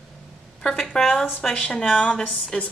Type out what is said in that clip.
Perfect Brows by Chanel. This is